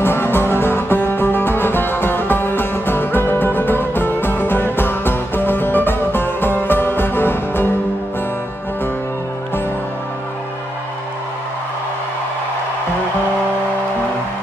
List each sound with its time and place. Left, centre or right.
0.0 s music: left